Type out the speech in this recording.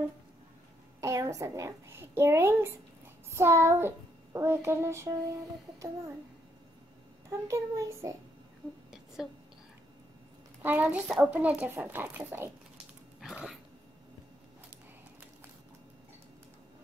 I almost said now. Earrings. So we're gonna show you how to put them on. Pumpkin, where is it? It's so. Fine, I'll just open a different pack because like.